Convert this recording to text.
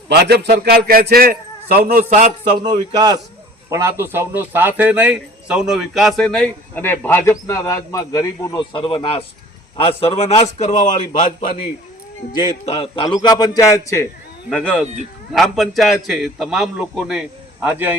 ભાજપ સરકાર કહે છે સૌનો સાથ સૌનો વિકાસ, પણ આ તો સૌનો સાથ એ નહીં, સૌનો વિકાસ એ નહીં, અને ભાજપના રાજમાં ગરીબોનો સર્વનાશ. આ સર્વનાશ કરવા વાળી ભાજપાની જે તાલુકા પંચાયત છે, નગર ગ્રામ પંચાયત છે, એ તમામ લોકોને આજે.